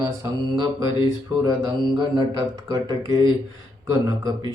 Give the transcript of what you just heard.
सङ्गपरिस्फुरदङ्गनटत्कटके। कनकपि।